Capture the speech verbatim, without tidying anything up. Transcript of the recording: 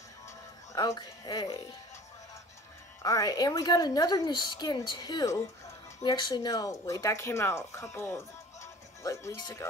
Okay. Alright, and we got another new skin too. We actually know, wait, that came out a couple of, like, weeks ago.